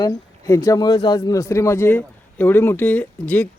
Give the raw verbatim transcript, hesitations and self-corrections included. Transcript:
ह्यांच्यामुळेच आज नर्सरी माझी एवढी मोठी जी.